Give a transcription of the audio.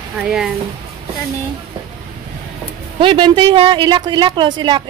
Ayan. Kani. Hoy, bantay ha. Ilak, ilak, Ros, ilak.